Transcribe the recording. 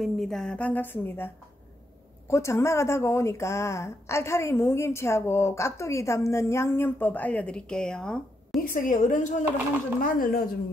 입니다. 반갑습니다. 곧 장마가 다가오니까 알타리 무김치하고 깍두기 담는 양념법 알려드릴게요. 믹서기에 어른 손으로 한 줌 마늘 넣어줍니다.